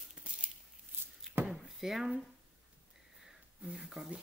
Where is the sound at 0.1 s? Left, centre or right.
Right.